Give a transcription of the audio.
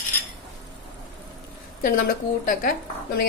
നമ്മുടെ കൂട്ടൊക്കെ നമ്മളിങ്ങനെ.